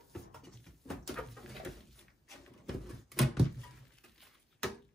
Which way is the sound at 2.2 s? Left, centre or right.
Centre.